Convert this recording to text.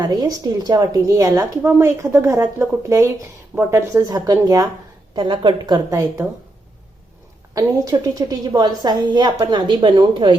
आहे स्टीलच्या वाटीने याला, किंवा मग एखादं घरातलं कुठल्याही बॉटलचं झाकण घ्या, त्याला कट करता येतं. आणि हे छोटी छोटी जी बॉल्स आहे, हे आपण आधी बनवून ठेवायचे.